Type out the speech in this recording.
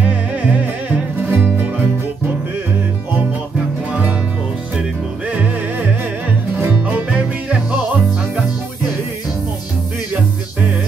Mborayhu poty omohyakuã ko che rekove. Ha upégui reho anga'u jey mombyry asyete.